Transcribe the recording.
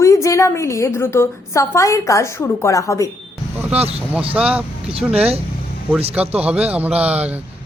দুই জেলা মিলিয়ে দ্রুত সাফাইয়ের কাজ শুরু করা হবে। ওটা সমস্যা কিছু নেই, পরিষ্কার তো হবে। আমরা।